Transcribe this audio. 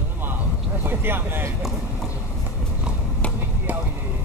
嘛，袂忝呢。